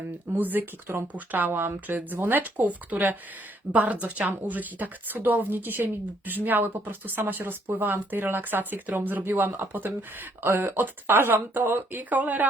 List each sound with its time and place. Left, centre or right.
0.3 s a woman's voice: right